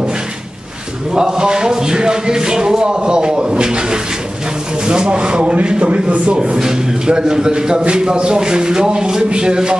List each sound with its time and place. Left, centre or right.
1.1 s speech: centre